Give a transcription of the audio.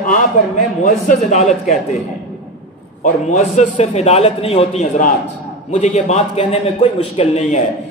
आप और मैं मुअज़्ज़ज़ अदालत कहते हैं, और मुअज़्ज़ज़ सिर्फ अदालत नहीं होती हज़रात, मुझे ये बात कहने में कोई मुश्किल नहीं है।